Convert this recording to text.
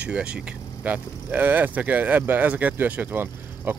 Eső esik. Tehát ez a kettő eset van.